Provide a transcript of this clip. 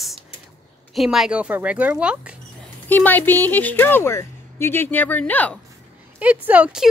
He might go for a regular walk. He might be in his stroller. You just never know. It's so cute.